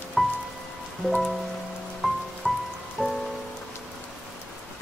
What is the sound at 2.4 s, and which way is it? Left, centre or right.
Rain on surface, centre.